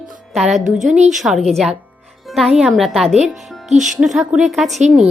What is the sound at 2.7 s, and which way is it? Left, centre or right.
Speech, centre.